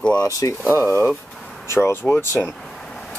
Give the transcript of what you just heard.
Glossy of Charles Woodson.